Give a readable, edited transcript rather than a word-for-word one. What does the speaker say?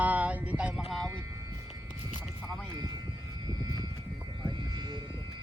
Hindi tayo mangawit. Sakit sa kamay eh. Dito kaya na siguro to.